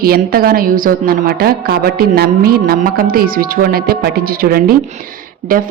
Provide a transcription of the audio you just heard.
ఎంతగానో యూజ్ అవుతుందన్నమాట. కాబట్టి నమ్మి నమ్మకంతో ఈ స్విచ్ బోర్డ్ని అయితే పఠించి చూడండి.